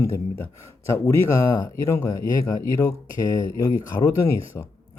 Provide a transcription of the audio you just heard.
됩니다. 자, 우리가 이런 거야. 얘가 이렇게 여기 가로등이 있어.